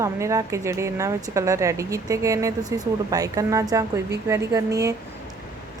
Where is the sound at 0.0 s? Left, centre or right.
Centre.